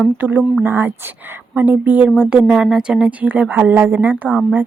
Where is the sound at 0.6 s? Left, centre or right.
Right.